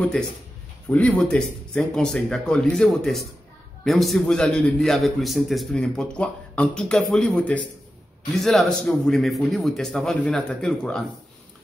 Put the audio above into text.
Vos textes. Il faut lire vos textes. C'est un conseil, d'accord? Lisez vos textes. Même si vous allez le lire avec le Saint-Esprit, n'importe quoi. En tout cas, il faut lire vos textes. Lisez-le avec ce que vous voulez, mais il faut lire vos textes avant de venir attaquer le Coran.